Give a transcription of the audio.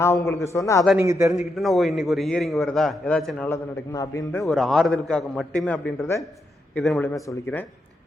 உங்களுக்கு சொன்னால் அதை நீங்கள் தெரிஞ்சுக்கிட்டுன்னா, ஓ இன்றைக்கி ஒரு ஹியரிங் வருதா, ஏதாச்சும் நல்லது நடக்குமா அப்படின்ற ஒரு ஆறுதலுக்காக மட்டுமே அப்படின்றத இதன் மூலியமாக சொல்லிக்கிறேன்.